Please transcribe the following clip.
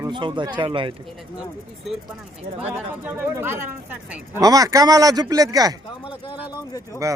सौदा चालू आहे ते. मामा, कामाला झुपलेत काय? बर.